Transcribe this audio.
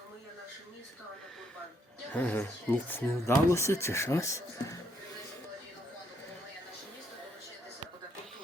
Ага, ніц не вдалося чи щось.